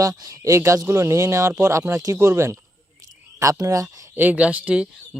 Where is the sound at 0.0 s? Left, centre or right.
Right.